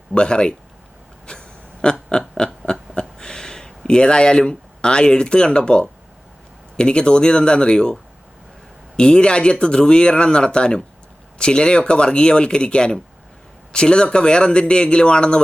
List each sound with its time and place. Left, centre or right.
0.1 s speech: centre
1.3 s a sound: centre
6.7 s speech: centre
9.0 s speech: centre